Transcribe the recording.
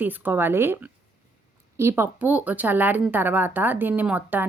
తీసుకోవాలి. ఈ పప్పు చల్లారిన తర్వాత దీన్ని మొత్తాన్ని.